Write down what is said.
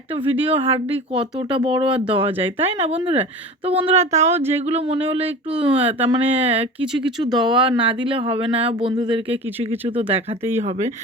একটা video hardly কতটা বড় আর দেওয়া যায়, তাই না বন্ধুরা? তো বন্ধুরা তাও যেগুলো মনে হলো একটু তার মানে কিছু কিছু দেওয়া না দিলে হবে না, বন্ধুদেরকে কিছু কিছু তো দেখাতেই হবে।